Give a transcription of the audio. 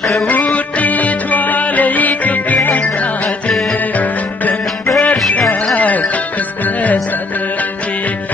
ለውዲቷ ለኢትዮጵያ እናቴ ድንበርሽ ላይ ከስከስ አጥንቴ።